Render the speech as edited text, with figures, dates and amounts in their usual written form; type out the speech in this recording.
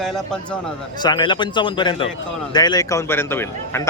द्यायला 55,000. सांगायला 55 पर्यंत, द्यायला 51 पर्यंत होईल. आणि.